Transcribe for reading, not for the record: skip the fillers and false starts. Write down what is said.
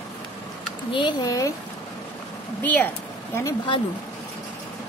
ये है बियर यानी भालू।